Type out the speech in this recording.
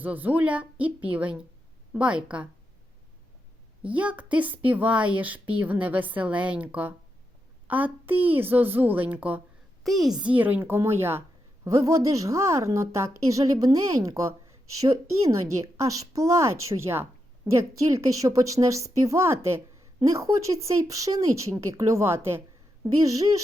Зозуля і півень. Байка. Як ти співаєш, півне, веселенько. А ти, зозуленько, ти, зіронько моя, виводиш гарно так і жалібненько, що іноді аж плачу я. Як тільки що почнеш співати, не хочеться й пшениченьки клювати. Біжиш.